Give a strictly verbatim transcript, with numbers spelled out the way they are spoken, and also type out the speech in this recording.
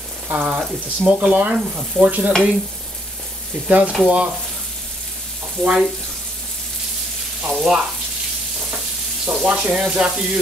Uh, it's a smoke alarm. Unfortunately, it does go off quite a lot. So wash your hands after you use.